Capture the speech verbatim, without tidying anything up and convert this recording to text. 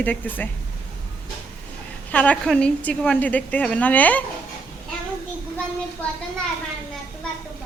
দেখতেছে সারাক্ষণই চিকু বান্টি দেখতে হবে না রে। এমন।